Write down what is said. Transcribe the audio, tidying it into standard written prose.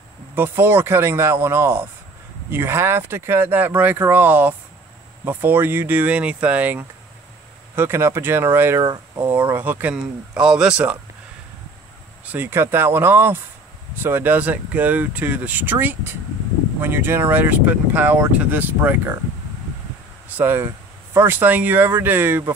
before cutting that one off. You have to cut that breaker off before you do anything, hooking up a generator or hooking all this up. So you cut that one off so it doesn't go to the street when your generator's putting power to this breaker. So first thing you ever do